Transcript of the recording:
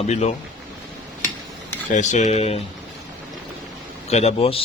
Bilo. Kay ese queda bos.